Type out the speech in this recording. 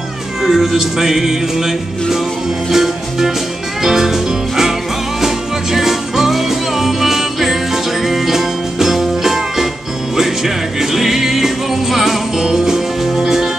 This pain linger on? How long must you prolong my misery? Wish I could leave on my own.